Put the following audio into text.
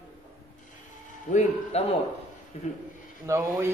Win, top 1. No.